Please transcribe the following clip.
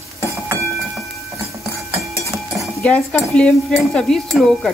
Gas का flame friends अभी slow कर।